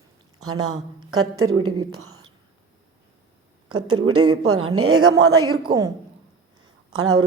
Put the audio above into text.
ஆனால் கர்த்தர் விடுவிப்பார். கர்த்தர் விடுவிப்பார். அநேகமாக தான் இருக்கும். ஆனால் அவர்.